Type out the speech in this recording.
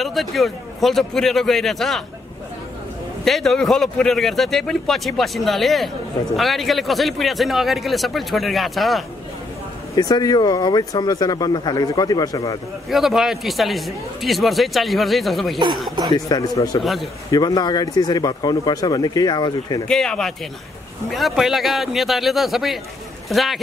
त त्यो खोल्सो पुरेर गइरहेछ, त्यही धोबी खोलो पुरेर गइरहेछ। त्यही पनि पछि बसिन्दाले अगाडिकोले कसैले पुरेको छैन, अगाडिकोले सबैले छोडेर गएको छ। यसरी यो अवैध संरचना बन्न थालेको चाहिँ कति वर्ष भयो त? यो त भयो 30-40, 30 वर्षै 40 वर्षै जस्तो भइसक्यो। 30-40 वर्ष भयो। हजुर। योभन्दा अगाडि चाहिँ यसरी भत्काउनु पर्छ भन्ने केही आवाज उठेन? केही आवाज थिएन। पहिलाका नेताहरूले त सबै राखे।